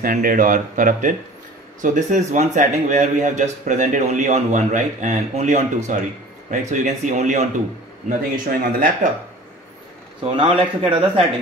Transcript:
Extended or corrupted. So this is one setting where we have just presented only on one, right? And only on two, sorry, right? So you can see only on two, nothing is showing on the laptop. So now let's look at other settings.